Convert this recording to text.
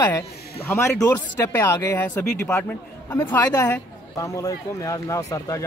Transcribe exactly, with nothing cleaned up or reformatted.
है, हमारे door step पे आ गए हैं सभी डिपार्टमेंट, हमें फ़ायदा है। अस्सलाम। मे नाव सरताज।